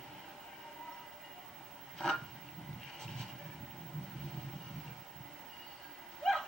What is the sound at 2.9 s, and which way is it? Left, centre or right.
Vehicle, centre.